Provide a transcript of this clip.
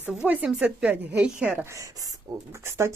85 гейхера. Кстати,